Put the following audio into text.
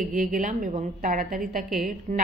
এগিয়ে গেলাম এবং তাড়াতাড়ি তাকে।